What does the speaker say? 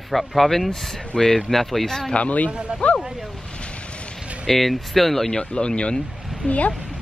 Province with Nathalie's family. And still in La Union. Yep.